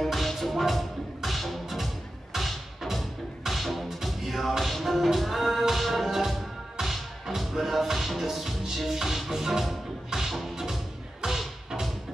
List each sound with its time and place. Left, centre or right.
0.0 s music: centre